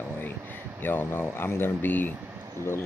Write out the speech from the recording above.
Way y'all know I'm going to be a little